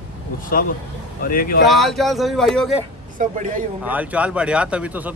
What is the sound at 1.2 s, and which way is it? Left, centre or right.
Speech, left.